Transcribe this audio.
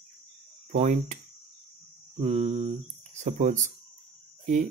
Point, suppose A.